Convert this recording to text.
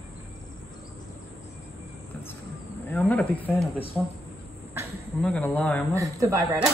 That's fine. I'm not a big fan of this one. I'm not going to lie, I'm not a... The vibrator.